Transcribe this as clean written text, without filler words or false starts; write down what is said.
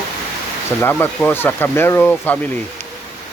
Salamat po sa Camero family.